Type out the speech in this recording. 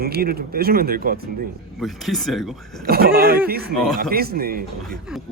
공기를 좀 빼주면 될 것 같은데. 뭐 케이스야 이거? 아, 케이스네. 아, 케이스네. 오케이.